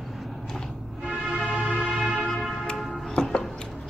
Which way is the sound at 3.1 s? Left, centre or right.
Centre.